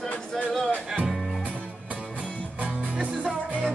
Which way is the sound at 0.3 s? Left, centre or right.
Centre.